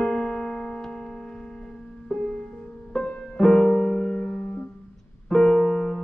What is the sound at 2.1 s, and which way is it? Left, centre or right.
Music, centre.